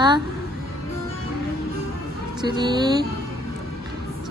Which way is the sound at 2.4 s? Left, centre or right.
Centre.